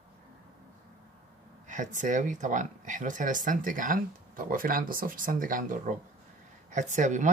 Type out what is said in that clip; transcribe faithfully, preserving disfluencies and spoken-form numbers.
هتساوي، طبعا إحنا دلوقتي هنستنتج عند، طب واقفين عند صفر، نستنتج عند الربع، هتساوي.